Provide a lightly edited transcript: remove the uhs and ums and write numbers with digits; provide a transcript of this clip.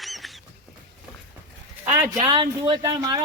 આ જાન જુઓ તાર મારા.